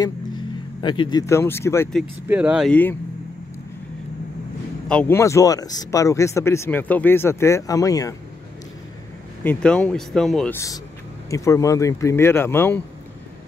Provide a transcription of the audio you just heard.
Acreditamos que vai ter que esperar aí algumas horas para o restabelecimento, talvez até amanhã. Então estamos informando em primeira mão.